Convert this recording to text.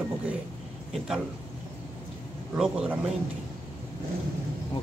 Porque está loco de la mente.